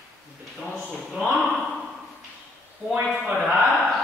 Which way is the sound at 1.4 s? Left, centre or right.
Centre.